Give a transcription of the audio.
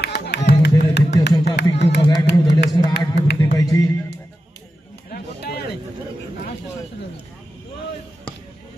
ଇତିମଧ୍ୟରେ ଦ୍ୱିତୀୟ ଚୌକା ପିଙ୍କୁଙ୍କ ବ୍ୟାଟରୁ। ଦଳୀୟ ସ୍କୋର 8କୁ ବୃଦ୍ଧି ପାଇଛି।